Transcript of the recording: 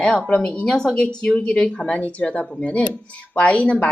그러면 이 녀석의 기울기를 가만히 들여다보면은 y는